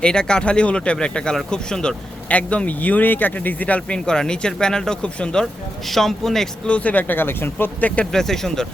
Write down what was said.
এটা কাঠালি হলুদ টাইপের একটা কালার, খুব সুন্দর, একদম ইউনিক একটা ডিজিটাল প্রিন্ট করা। নিচের প্যানেলটাও খুব সুন্দর, সম্পূর্ণ এক্সক্লুসিভ একটা কালেকশন, প্রত্যেকটা ড্রেসই সুন্দর।